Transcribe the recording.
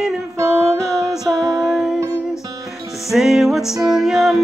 For those eyes to say what's on your